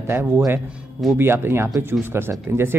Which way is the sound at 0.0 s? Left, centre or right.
Right.